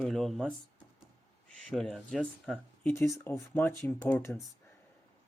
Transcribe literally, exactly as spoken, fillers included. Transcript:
Öyle olmaz. Şöyle yazacağız. Ha, it is of much importance.